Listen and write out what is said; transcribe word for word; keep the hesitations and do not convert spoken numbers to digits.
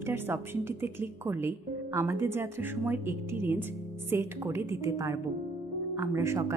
Filters অপশনটিতে click করলেই আমাদের যাত্রার সময়ের একটি রেঞ্জ সেট করে দিতে পারবো। আমরা সকাল।